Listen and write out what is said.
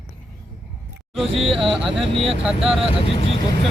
रोजी आदरणीय खासदार अजितजी गोपछडे.